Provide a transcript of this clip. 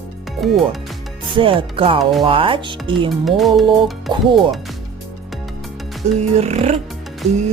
Ко. Це калач і молоко. Ир,